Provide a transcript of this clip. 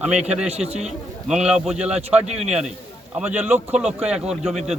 আমি এখানে এসেছি মংলা উপজেলায় 6টি ইউনিয়নে আমাদের লক্ষ লক্ষ একর জমিতে।